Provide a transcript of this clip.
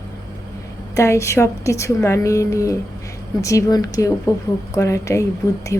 তাই সব কিছু মানিয়ে নিয়ে জীবনকে উপভোগ করাটাই বুদ্ধি।